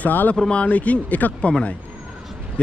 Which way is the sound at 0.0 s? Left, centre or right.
Left.